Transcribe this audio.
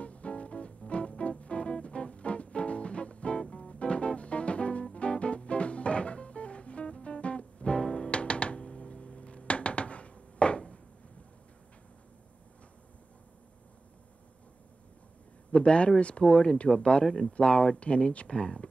The batter is poured into a buttered and floured 10-inch pan.